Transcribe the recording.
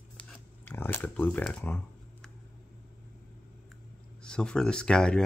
I like the blue back one. So for the Skydrop,